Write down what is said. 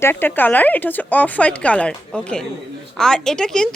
এটা একটা কালার, এটা হচ্ছে off white colour. ওকে, আর এটা কিন্তু।